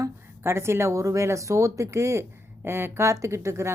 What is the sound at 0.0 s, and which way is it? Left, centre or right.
A woman's voice, right.